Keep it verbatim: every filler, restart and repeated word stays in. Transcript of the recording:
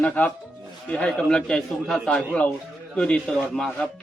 นะครับ ที่ให้กำลังใจซุ้มท่าทรายของเราด้วยดีตลอดมาครับ